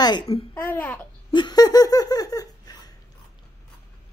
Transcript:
Night. Night.